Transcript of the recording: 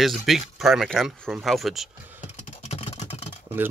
Here's the big primer can from Halfords. And there's